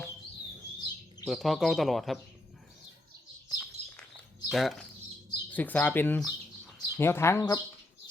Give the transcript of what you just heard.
เปิดท่อเก่าตลอดครับ จะ ศึกษาเป็น แนวทางครับ